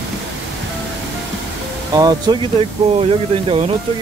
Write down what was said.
아, 저기도 있고 여기도 있는데 어느 쪽이